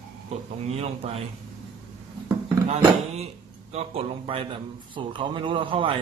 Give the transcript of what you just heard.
กดตรงนี้ลงไป ด้านนี้ก็กดลงไปแต่สูตรเขาไม่รู้เราเท่าไหร่